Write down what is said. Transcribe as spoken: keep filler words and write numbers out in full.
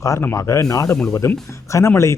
காரணமாக நாடு முழுவதும் கனமழை.